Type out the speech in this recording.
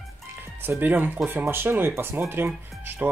Соберем кофемашину и посмотрим, что